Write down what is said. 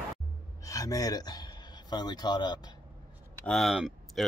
I made it. Finally caught up. It